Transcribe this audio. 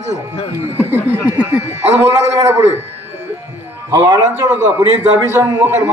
असं बोलणार का तुम्हाला पुढे? हा वाढान चढ होता, पण एक दाबी जाऊन वकर.